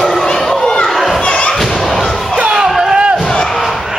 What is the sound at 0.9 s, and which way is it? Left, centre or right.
Children playing, centre.